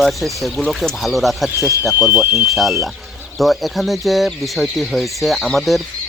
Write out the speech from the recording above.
আছে সেগুলোকে ভালো রাখার চেষ্টা করব ইনশাআল্লাহ। তো এখানে যে বিষয়টি হয়েছে, আমাদের